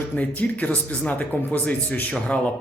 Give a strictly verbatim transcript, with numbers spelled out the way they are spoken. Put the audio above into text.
Не тільки розпізнати композицію, що грала.